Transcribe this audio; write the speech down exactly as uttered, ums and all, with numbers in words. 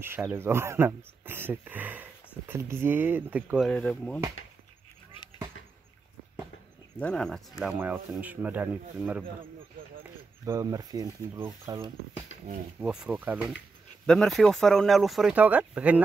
ይሻል እዛው ምናምን ስትል ጊዜ እንትን ከሆነ ደግሞ ደህና ናት። ላሟ ያው ትንሽ መድኃኒት መርብ በመርፌ እንትን ብሎ ካልሆነ፣ ወፍሮ ካልሆነ፣ በመርፌ ወፈረውና ያልወፈረው ይታወቃል። በገና።